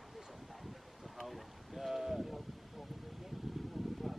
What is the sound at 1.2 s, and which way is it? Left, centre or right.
Boat, centre.